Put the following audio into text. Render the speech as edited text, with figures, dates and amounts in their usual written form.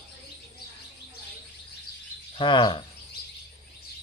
5